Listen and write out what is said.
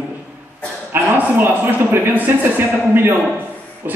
As nossas simulações estão prevendo 160 por milhão. Ou